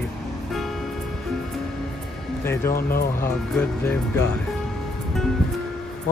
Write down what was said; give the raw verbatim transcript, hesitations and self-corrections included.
They don't know how good they've got it.